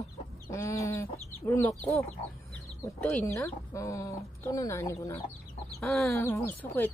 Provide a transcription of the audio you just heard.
물 먹고 뭐 또 있나? 또는 아니구나. 아, 수고했다.